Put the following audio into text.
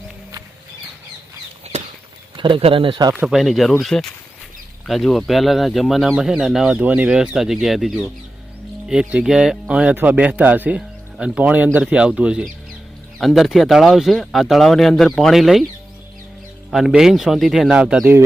ખરેખર આને સાફ સફાઈની જરૂર છે. આ જુઓ, પહેલાંના જમાનામાં છે ને નાવા ધોવાની વ્યવસ્થા જગ્યા હતી. જુઓ, એક જગ્યાએ અહીં અથવા બેસતા હશે અને પાણી અંદરથી આવતું હશે. અંદરથી આ તળાવ છે, આ તળાવની અંદર પાણી લઈ અને બેહીન શાંતિથી નાવતા તેવી.